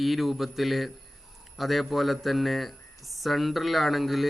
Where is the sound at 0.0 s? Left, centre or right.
Centre.